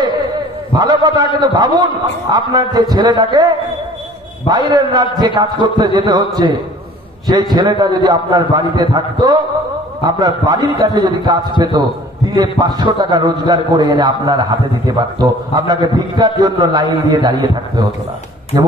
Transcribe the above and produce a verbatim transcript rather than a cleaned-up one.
ভালো কথা, কিন্তু ভাবুন আপনার যে ছেলেটাকে বাইরের রাজ্যে কাজ করতে যেতে হচ্ছে, সেই ছেলেটা যদি আপনার বাড়িতে থাকতো, আপনার বাড়ির কাছে যদি কাজ পেত, দিনে পাঁচশো টাকা রোজগার করে এনে আপনার হাতে দিতে পারতো, আপনাকে ভিক্ষার জন্য লাইন দিয়ে দাঁড়িয়ে থাকতে হতো না।